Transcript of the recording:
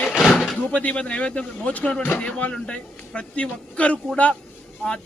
ధూపదీప నైవేద్యం నోచుకున్నటువంటి దీపాలు ఉంటాయి. ప్రతి ఒక్కరు కూడా ఆ